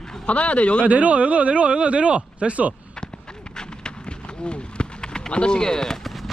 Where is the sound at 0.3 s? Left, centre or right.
Left.